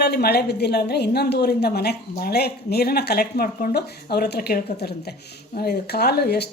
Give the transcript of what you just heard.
ಅಲ್ಲಿ ಮಳೆ ಬಿದ್ದಿಲ್ಲ ಅಂದರೆ ಇನ್ನೊಂದು ಊರಿಂದ ಮನೆ ಮಳೆ ನೀರನ್ನು ಕಲೆಕ್ಟ್ ಮಾಡಿಕೊಂಡು ಅವ್ರ ಹತ್ರ ಕೇಳ್ಕೊತಾರಂತೆ. ಇದು ಕಾಲು ಎಷ್ಟು.